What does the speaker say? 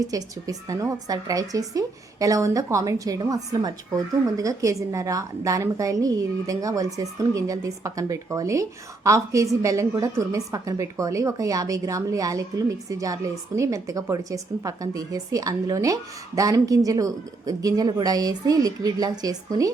చేసి చూపిస్తాను. ఒకసారి ట్రై చేసి ఎలా ఉందో కామెంట్ చేయడం అస్సలు మర్చిపోవద్దు. ముందుగా కేజీన్నర దానిమ్మకాయల్ని ఈ విధంగా వలిసేసుకుని గింజలు తీసి పక్కన పెట్టుకోవాలి. హాఫ్ కేజీ బెల్లం కూడా తురిమేసి పక్కన పెట్టుకోవాలి. ఒక 50 గ్రాములు యాలకులు మిక్సీ జార్లో వేసుకుని మెత్తగా పొడి చేసుకుని పక్కన తీసేసి అందులోనే దానిమ్మ గింజలు కూడా వేసి లిక్విడ్ లాగా చేసుకుని.